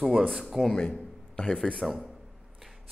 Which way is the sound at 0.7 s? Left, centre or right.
Centre.